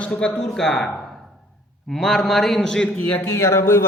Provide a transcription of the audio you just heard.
Штукатурка, мармарин жидкий, який я робив.